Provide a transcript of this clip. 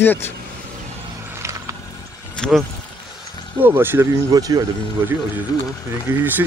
Ouais. Bon, bah, s'il a vu une voiture, il a vu une voiture, c'est tout. Hein.